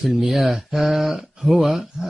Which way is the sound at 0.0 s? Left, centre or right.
Centre.